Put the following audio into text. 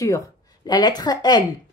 La lettre L.